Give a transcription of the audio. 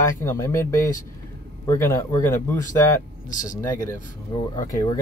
Lacking on my mid bass. We're gonna boost that. This is negative. Okay, we're